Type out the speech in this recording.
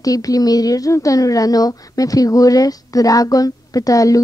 Πλημμυρίζουν τον ουρανό με φιγούρες δράκων, πεταλούδων.